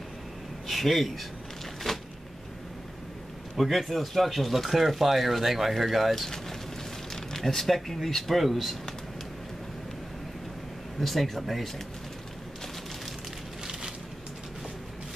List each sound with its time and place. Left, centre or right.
0.7 s speech: centre
1.8 s a sound: centre
3.5 s speech: centre
7.3 s speech: centre
11.0 s speech: centre